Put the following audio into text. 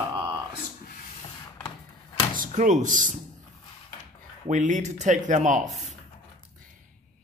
Screws. We need to take them off.